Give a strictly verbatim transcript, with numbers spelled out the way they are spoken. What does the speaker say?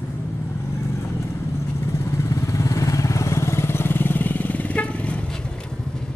(no speech)